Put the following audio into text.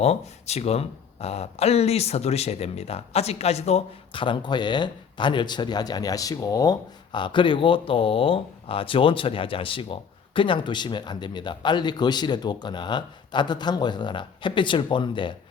지금 빨리 서두르셔야 됩니다. 아직까지도 카랑코에 단열 처리하지 아니하시고 그리고 또 저온 처리하지 않으시고 그냥 두시면 안 됩니다. 빨리 거실에 두었거나 따뜻한 곳에거나 햇빛을 보는데.